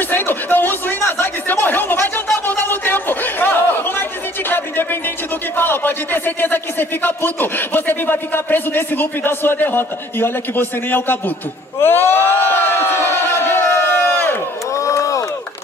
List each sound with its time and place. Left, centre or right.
0.1 s a sound: left
2.2 s chatter: left
4.5 s music: left
5.6 s speech: left
11.8 s crowd: left
14.7 s crowd: left